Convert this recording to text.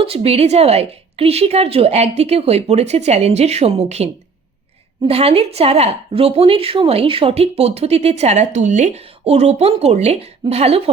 বেড়ে যাওয়ায় কৃষিকার্য একদিকে হয়ে পড়েছে চ্যালেঞ্জের সম্মুখীন। ধানের চারা রোপণের সময় সঠিক পদ্ধতিতে চারা তুললে ও রোপণ করলে ভালো।